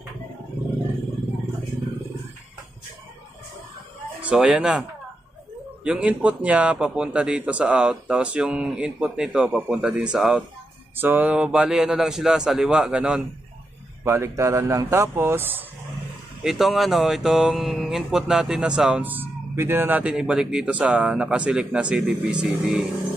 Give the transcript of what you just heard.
So ayan na. Yung input niya papunta dito sa out, tapos yung input nito papunta din sa out. So bali ano lang sila, saliwa, ganon. Baliktaran lang. Tapos itong ano, itong input natin na sounds, pwede na natin ibalik dito sa nakaselect na CD VCD.